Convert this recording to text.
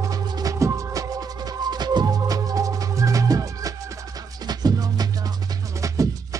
I felt that I was in this long dark tunnel.